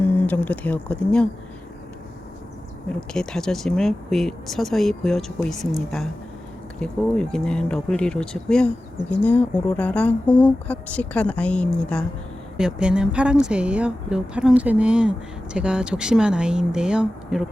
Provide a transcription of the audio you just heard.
정도 되었거든요. 이렇게 다져짐을 서서히 보여주고 있습니다. 그리고 여기는 러블리 로즈고요. 여기는 오로라랑 홍옥 합식한 아이입니다. 옆에는 파랑새예요. 이 파랑새는 제가 적심한 아이인데요.